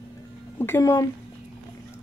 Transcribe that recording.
Okay, Mom.